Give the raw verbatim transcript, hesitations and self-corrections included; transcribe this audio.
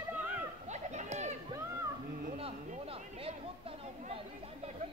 Jona, Jona, mehr Druck dann auf den Ball, nicht einfach.